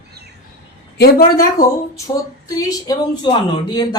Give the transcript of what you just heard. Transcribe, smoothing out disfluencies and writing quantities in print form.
এরপরে দেখো 36 এবং 54 ডি এর।